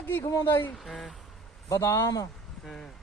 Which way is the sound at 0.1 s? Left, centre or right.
Left.